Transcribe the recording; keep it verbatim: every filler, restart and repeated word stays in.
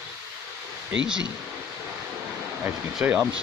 Easy. As you can see, I'm